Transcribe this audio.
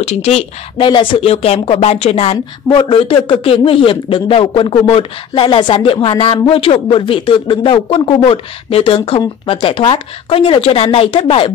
Chính trị. Đây là sự yếu kém của ban chuyên án, một đối tượng cực kỳ nguy hiểm đứng đầu quân khu 1 lại là gián điệp Hoa Nam mua chuộc một vị tướng đứng đầu quân khu 1, nếu tướng không và chạy thoát, coi như là chuyên án này thất bại.